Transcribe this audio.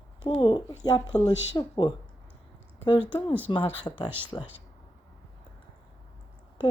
Bu yapılışı bu. Gördünüz mü arkadaşlar?